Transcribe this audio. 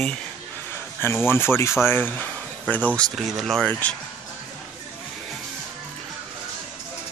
And 145 for those three, the large.